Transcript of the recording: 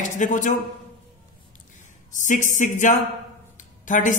Next देखो बच्चों, 6 6 जा 36।